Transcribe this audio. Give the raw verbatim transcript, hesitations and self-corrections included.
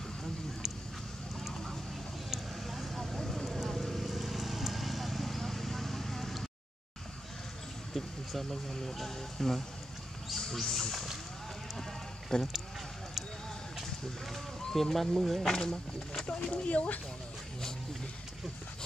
Tiếp sao mình làm được anh? Cái Tiền ban mưa ấy, mà. Tôi yêu á.